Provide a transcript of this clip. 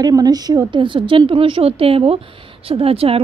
मनुष्य होते हैं, सज्जन पुरुष होते हैं, वो सदाचार।